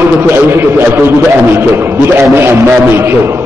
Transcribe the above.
Suka ce ayi, suka ce akwai biɗa mai kyau, biɗa ne amma mai kyau.